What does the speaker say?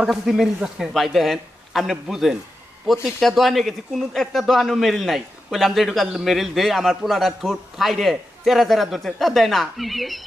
কাছে তুই মেরিল চাস? ভাই দেখেন, আপনি বুঝেন, প্রত্যেকটা দোকানে গেছি, কোনো একটা দোকানেও মেরিল নাই। বললাম যে এটুকু মেরিল দে, আমার পোলাটা ঠোঁট ফাইরে চেরা চেরা ধরছে, তা দেয় না।